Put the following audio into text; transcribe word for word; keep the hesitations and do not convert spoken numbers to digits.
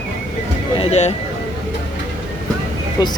এই যে।